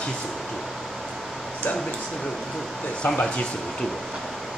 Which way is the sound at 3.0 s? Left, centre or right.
Left.